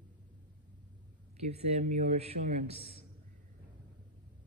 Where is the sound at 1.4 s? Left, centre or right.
Right.